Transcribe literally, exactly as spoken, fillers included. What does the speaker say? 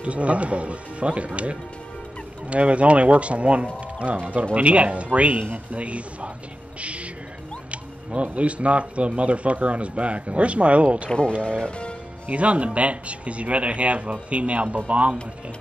Just thunderbolt it. Fuck it, right? Yeah, but it only works on one. Oh, I thought it worked on And you got all. three. That you Fucking shit. Well, at least knock the motherfucker on his back. And then... Where's my little turtle guy at? He's on the bench because you'd rather have a female Bob-omb with you.